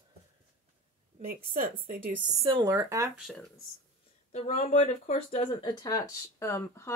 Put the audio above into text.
Makes sense. They do similar actions. The rhomboid, of course, doesn't attach high.